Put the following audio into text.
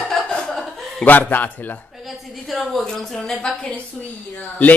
Guardatela. Ragazzi, ditelo voi che non sono né vacca né suina.